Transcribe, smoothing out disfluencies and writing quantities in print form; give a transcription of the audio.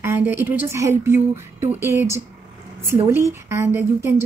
And it will just help you to age slowly, and you can